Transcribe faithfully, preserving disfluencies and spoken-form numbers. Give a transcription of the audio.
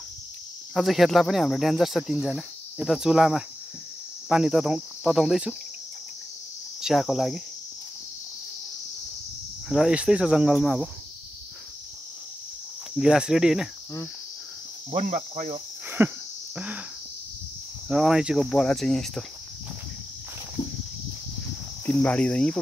अझ खेतला पनि हाम्रो डेन्जर छ तिनजना। यता चुलामा पानी तताउ तताउँदैछु चियाको लागि। र यस्तै छ जङ्गलमा अब। गिलास रेडी होइन? वन भात खुवायो। र अलैँचीको बोरा चाहिँ यस्तो तिन बाढी त यहीँ पो।